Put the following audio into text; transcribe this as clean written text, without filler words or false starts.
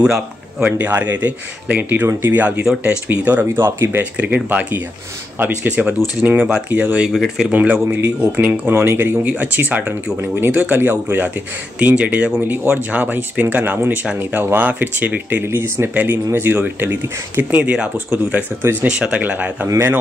आप वनडे हार गए थे, लेकिन T20 भी आप जीते और टेस्ट भी जीते, और अभी तो आपकी बेस्ट क्रिकेट बाकी है। अब इसके सिवा दूसरी इनिंग में बात की जाए तो एक विकेट फिर बुमराह को मिली, ओपनिंग उन्होंने करी क्योंकि अच्छी 60 रन की ओपनिंग हुई, नहीं तो कल ही आउट हो जाते। 3 जडेजा को मिली, और जहाँ भाई स्पिन का नामो निशान नहीं था वहाँ फिर 6 विकेटें ले ली, जिसने पहली इनिंग में 0 विकेटें ली थी। कितनी देर आप उसको दूर रख सकते हो जिसने शतक लगाया था। मैन।